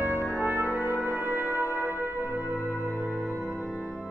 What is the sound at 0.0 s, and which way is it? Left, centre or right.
Brass instrument, right.